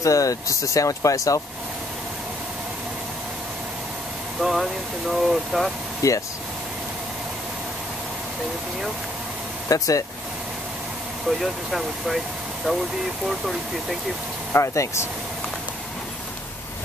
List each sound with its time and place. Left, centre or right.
0.0 s speech: left
4.4 s speech: centre
6.0 s speech: left
9.7 s speech: left
11.2 s speech: centre
14.5 s speech: left